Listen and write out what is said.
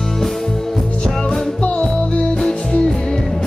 Chciałem powiedzieć ci.